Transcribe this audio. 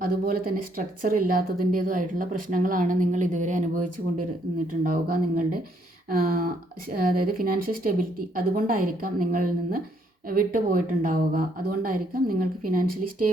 അതുപോലെ തന്നെ സ്ട്രക്ചർ ഇല്ലാത്തതിന്റേതുമായിട്ടുള്ള പ്രശ്നങ്ങളാണ് നിങ്ങൾ ഇതുവരെ അനുഭവിച്ചു കൊണ്ടിരുന്നിട്ടുണ്ടാവുക. നിങ്ങളുടെ അതായത് ഫിനാൻഷ്യൽ സ്റ്റെബിലിറ്റി അതുകൊണ്ടായിരിക്കാം നിങ്ങളിൽ നിന്ന് വിട്ടുപോയിട്ടുണ്ടാവുക. അതുകൊണ്ടായിരിക്കാം നിങ്ങൾക്ക് ഫിനാൻഷ്യലി.